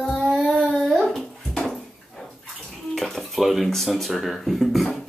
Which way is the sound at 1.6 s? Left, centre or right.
Centre.